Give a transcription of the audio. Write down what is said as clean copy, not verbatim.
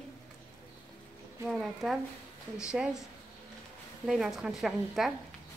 Voilà la table, les chaises. Là, il est en train de faire une table.